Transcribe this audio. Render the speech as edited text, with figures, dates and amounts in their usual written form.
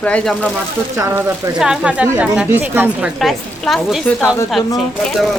Price আমরা মাত্র 4000 টাকা দিতেছি এবং ডিসকাউন্ট থাকবে অবশ্যই তাদের জন্য। দেওয়া।